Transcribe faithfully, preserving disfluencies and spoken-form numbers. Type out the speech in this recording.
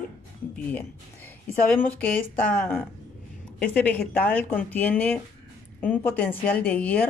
Bien. Y sabemos que esta, este vegetal contiene un potencial de hierro.